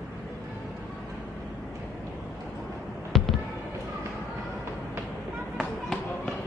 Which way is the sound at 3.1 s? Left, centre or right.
Centre.